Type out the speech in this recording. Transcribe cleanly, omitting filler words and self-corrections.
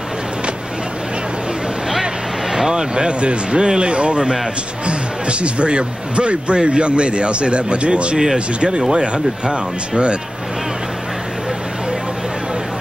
Oh, and Beth is really overmatched. She's a very brave young lady, I'll say that much. Indeed she is. She's giving away 100 pounds. Right.